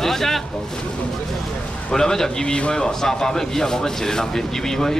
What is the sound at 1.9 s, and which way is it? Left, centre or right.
A man's voice, centre.